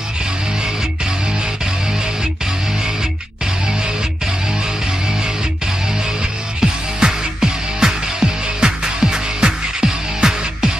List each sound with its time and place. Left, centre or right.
6.6 s music: centre